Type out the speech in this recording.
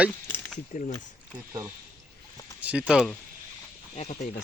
শীতল মাছ। শীতল। শীতল। একতাই।